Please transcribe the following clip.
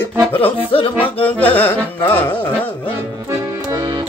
Vreau să rămână.